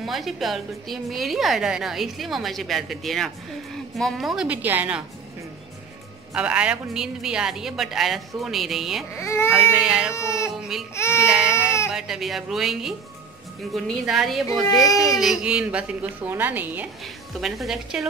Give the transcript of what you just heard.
मम्मा से प्यार करती है, मेरी आयरा है ना, इसलिए मम्मा से प्यार करती है ना, मम्मा की बेटिया है ना। अब आयरा को नींद भी आ रही है, बट आयरा सो नहीं रही है। अभी मैंने आयरा को मिल्क पिलाया है, बट अभी अब रोएंगी, इनको नींद आ रही है बहुत देर से, लेकिन बस इनको सोना नहीं है। तो मैंने सोचा चलो।